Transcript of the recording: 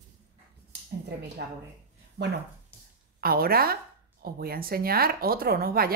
Entre mis labores. Bueno, ahora os voy a enseñar otro, no os vayáis.